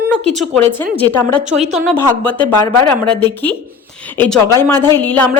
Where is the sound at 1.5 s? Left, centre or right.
Right.